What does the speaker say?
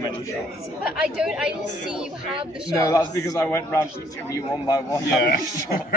Many shots. But I see you have the shots. No, that's because I went round each of you one by one. Yeah.